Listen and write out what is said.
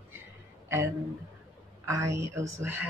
And I also